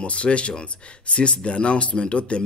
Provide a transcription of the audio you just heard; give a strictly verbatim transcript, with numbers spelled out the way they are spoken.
Demonstrations since the announcement of the.